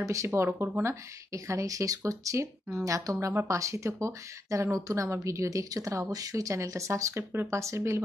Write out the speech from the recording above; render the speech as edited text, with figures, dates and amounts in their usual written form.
বেশি বড় করব না, এখানেই শেষ করছি। আর তোমরা আমার পাশে থেকো। যারা নতুন আমার ভিডিও দেখছো তারা অবশ্যই চ্যানেলটা সাবস্ক্রাইব করে পাশের বেল।